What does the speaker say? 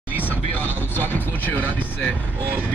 Nisam bio, ali u svakom slučaju radi se o